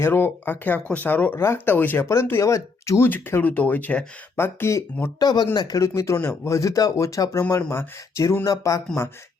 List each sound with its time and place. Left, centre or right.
0.0 s speech: left
3.1 s speech: left
4.4 s speech: left
5.2 s speech: left
5.8 s speech: left